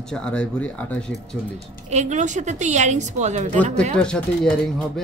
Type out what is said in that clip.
হচ্ছে 2.5 ভরি 28 41। এগুলোর সাথে তো ইয়ারিংস পাওয়া যাবে, তাই না ভাইয়া? প্রত্যেকটার সাথে ইয়ারিং হবে।